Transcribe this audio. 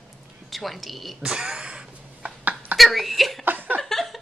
23.